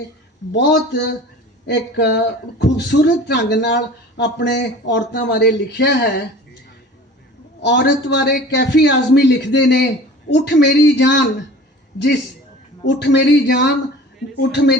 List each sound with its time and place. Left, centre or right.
0.5 s speech: left
7.6 s speech: left